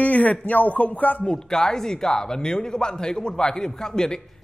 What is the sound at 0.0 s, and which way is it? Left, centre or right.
Speech, left.